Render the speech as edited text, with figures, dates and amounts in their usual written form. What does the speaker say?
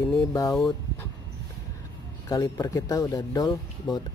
Ini baut kaliper kita udah dol, baut.